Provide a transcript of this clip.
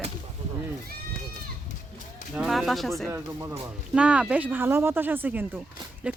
বাতাস আছে। না, বেশ ভালো বাতাস আছে কিন্তু।